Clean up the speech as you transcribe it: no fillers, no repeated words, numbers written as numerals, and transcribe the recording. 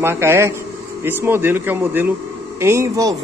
Marca ERC, esse modelo que é o modelo envolvente.